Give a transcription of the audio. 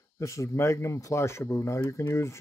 This is Magnum Flashabou. Now you can use